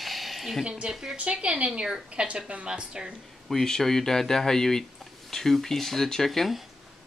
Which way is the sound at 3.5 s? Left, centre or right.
Centre.